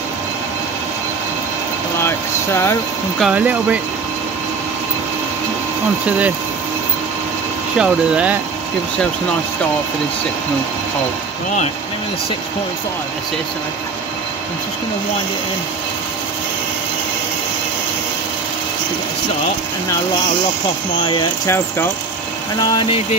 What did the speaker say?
Like so. We'll go a little bit onto the shoulder there. Give ourselves a nice start for this 6mm hole. Right, now in the 6.5, that's it. So I'm just going to wind it in to get a start, and now I'll lock off my tailstock. And I need the